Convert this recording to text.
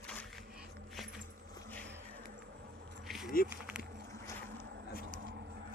ఇది.